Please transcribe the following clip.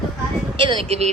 ഇത് നിനക്ക്.